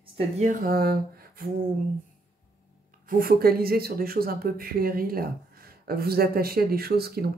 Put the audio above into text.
C'est-à-dire, vous vous focalisez sur des choses un peu puériles, vous attachez à des choses qui n'ont